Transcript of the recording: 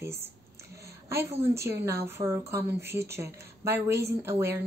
I volunteer now for our common future by raising awareness.